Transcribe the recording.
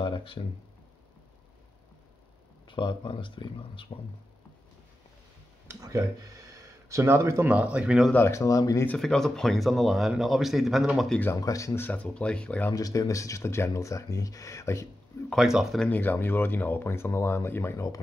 Direction 5 minus 3 minus 1. Okay, so now that we've done that, like we know the direction of the line, we need to figure out a point on the line. Now, obviously, depending on what the exam question is set up like I'm just doing this is just a general technique. Like, quite often in the exam, you'll already know a point on the line, like you might know a point.